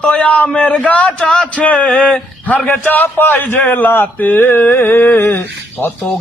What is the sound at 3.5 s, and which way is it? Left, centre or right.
Speech, left.